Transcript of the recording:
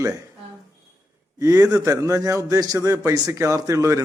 അല്ലേ? ഏത് തരം എന്നാ ഞാൻ ഉദ്ദേശിച്ചത്, പൈസയ്ക്ക് ആർത്തിയുള്ളവരുണ്ട്.